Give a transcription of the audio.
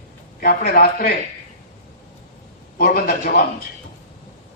કે આપણે રાત્રે પોરબંદર જવાનું છે.